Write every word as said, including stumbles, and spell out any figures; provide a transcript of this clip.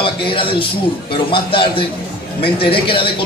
Que era del sur, pero más tarde me enteré que era de